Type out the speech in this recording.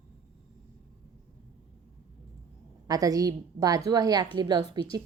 आता जी बाजू आहे आतली ब्लाऊज पीसची.